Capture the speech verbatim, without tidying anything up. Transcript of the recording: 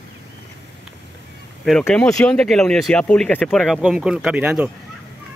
Pero qué emoción de que la universidad pública esté por acá con, con, caminando.